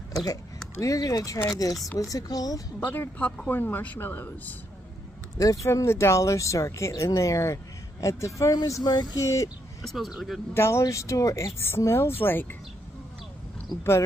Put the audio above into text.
Okay, we are going to try this. What's it called? Buttered popcorn marshmallows. They're from the dollar store, and they're at the farmer's market. It smells really good. Dollar store. It smells like butter.